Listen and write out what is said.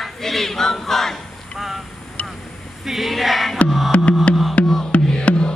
สิริมงคล สีแดงทอง